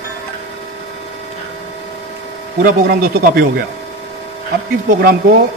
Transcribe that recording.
पूरा प्रोग्राम दोस्तों कॉपी हो गया। अब इस प्रोग्राम को